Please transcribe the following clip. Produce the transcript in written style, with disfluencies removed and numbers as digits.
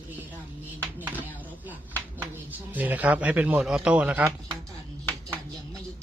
นี่นะครับ ให้เป็นโหมด auto นะครับ ปะทะกันเหตุการณ์ยังไม่ยุ